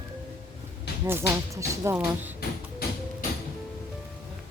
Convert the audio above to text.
Mezar taşı da var.